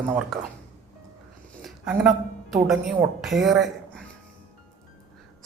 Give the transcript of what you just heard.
അങ്ങനെ തുടങ്ങി ഒട്ടേറെ.